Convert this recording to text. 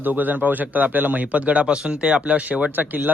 दोघं जण पाहू शकतात आपल्याला महिपतगडापासून ते आपल्या शेवटचा किल्ला.